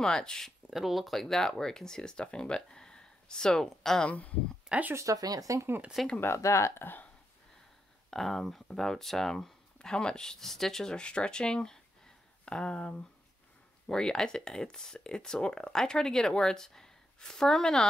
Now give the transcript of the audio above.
Much, it'll look like that where you can see the stuffing. But so as you're stuffing it, think about that, about how much the stitches are stretching. Where you, I try to get it where it's firm enough.